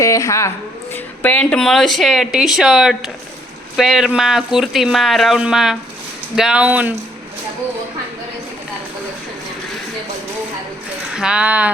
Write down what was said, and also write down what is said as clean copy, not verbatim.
હા, પેન્ટ મળશે, T shirt, પેરમાં, કુર્તીમાં, રાઉન્ડમાં, ગાઉન. બધા બહુ વખાણ કરે છે કે તારું કલેક્શન એમ રીઝનેબલ બહુ સારું છે. હા.